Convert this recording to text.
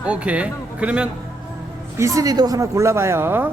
오케이. 그러면 이슬이도 하나 골라봐요.